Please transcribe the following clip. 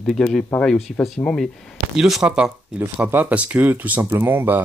Dégager pareil aussi facilement, mais il le fera pas. Il le fera pas parce que tout simplement,